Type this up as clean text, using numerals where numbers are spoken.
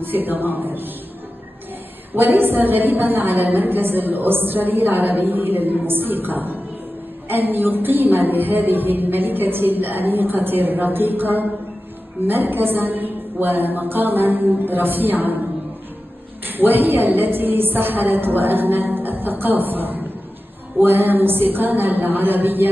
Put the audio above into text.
في الضمائر. وليس غريبا على المركز الأسترالي العربي للموسيقى أن يقيم لهذه الملكة الأنيقة الرقيقة مركزا ومقاما رفيعا، وهي التي سحرت وأغنت الثقافة وموسيقانا العربية.